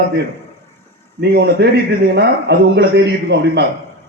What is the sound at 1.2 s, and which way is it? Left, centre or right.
Speech, right.